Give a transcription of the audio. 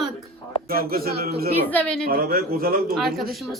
Kavga sebebimize bak. Pizza Venedik. Arabaya kozalak doldurmuş. Arkadaşımız.